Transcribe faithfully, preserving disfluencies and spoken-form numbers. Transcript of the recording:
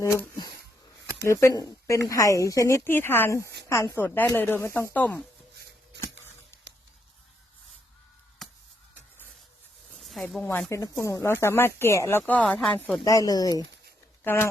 หรือ หรือเป็นเป็นไผ่ชนิดที่ทานทานสดได้เลยโดยไม่ต้องต้ม ไผ่บงหวานเพชรน้ำผึ้งเราสามารถแกะแล้วก็ทานสดได้เลย กำลัง